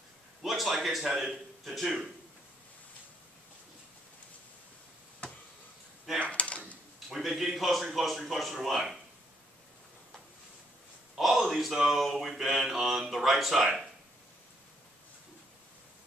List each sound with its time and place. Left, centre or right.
0.4 s a man's voice: centre
6.1 s drawer open or close: left
7.2 s mantra: centre
11.1 s mantra: centre